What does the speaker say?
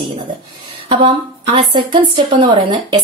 ചെയ്യുന്നത്. അപ്പം ആ സെക്കൻഡ് സ്റ്റെപ്പ് എന്ന് പറയുന്നത്.